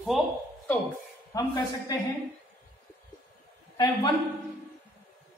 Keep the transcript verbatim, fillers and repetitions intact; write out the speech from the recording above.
हो तो हम कह सकते हैं एफ वन।